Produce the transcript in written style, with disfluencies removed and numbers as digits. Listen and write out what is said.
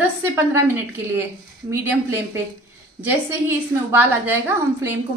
10 से 15 मिनट के लिए मीडियम फ्लेम पे। जैसे ही इसमें उबाल आ जाएगा हम फ्लेम को